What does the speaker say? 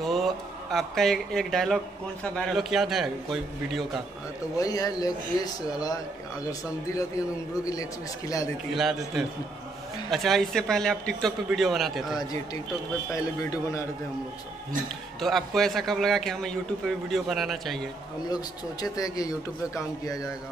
तो आपका एक डायलॉग कौन सा वायरल याद है कोई वीडियो का? हाँ, तो वही है लेग पीस वाला, अगर समझी रहती है तो उनको की लेग पीस खिला देती है। खिला देते हैं। अच्छा, इससे पहले आप टिकटॉक पे वीडियो बनाते थे? हाँ जी, टिकटॉक पे पहले वीडियो बना रहे थे हम लोग सब। तो आपको ऐसा कब लगा कि हमें यूट्यूब पे भी वीडियो बनाना चाहिए? हम लोग सोचे थे कि यूट्यूब पे काम किया जाएगा।